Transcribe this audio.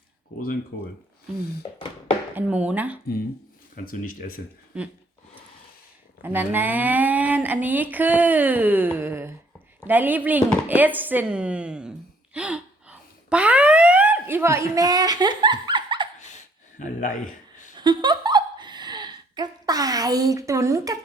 Rosenkohl. อืมอันหมูนะ Mhm. Kannst du nicht essen. อันนั้นแน่นอันนี้คือ Dein Lieblingsessen ป้าดอีพ่ออีแม่ อะไร กระต่ายตุนกระ